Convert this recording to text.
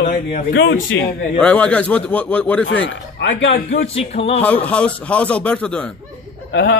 Gucci. All right, well, guys, what do you think? I got Gucci cologne. How's Alberto doing?